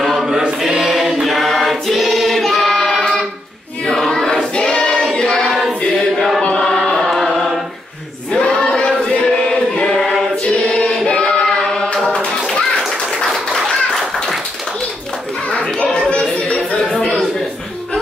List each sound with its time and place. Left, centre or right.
0.0 s chant: centre
0.3 s chant: centre
0.7 s choir: centre
7.0 s chant: centre
8.3 s choir: left
8.5 s music: centre
9.9 s choir: centre
10.4 s choir: centre
15.4 s a sound: left